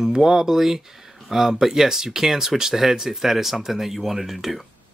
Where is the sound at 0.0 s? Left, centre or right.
Centre.